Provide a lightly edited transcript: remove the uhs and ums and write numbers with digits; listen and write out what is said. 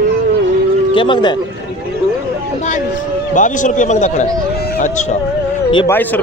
क्या मंगदा है? 2200 रुपये मंगदा खड़ा है। अच्छा, ये 2200।